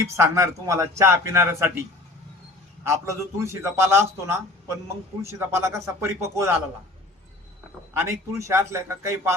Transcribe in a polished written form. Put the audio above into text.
सांगणार तुम्हाला चहा पिणाऱ्यासाठी. आपला जो तुळशीचा पाला असतो ना, पण मग तुळशीचा पाला कसा परिपक्व झालेला, अनेक तुळशी असल्या का काही पाला.